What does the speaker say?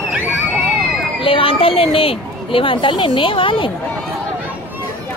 Levanta el nené, vale.